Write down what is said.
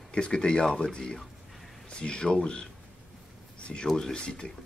Qu'est-ce que Teilhard va dire, si j'ose le citer?